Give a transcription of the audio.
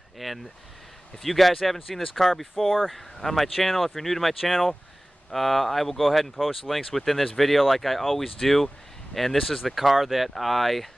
And if you guys haven't seen this car before on my channel, if you're new to my channel, I will go ahead and post links within this video like I always do. And this is the car that I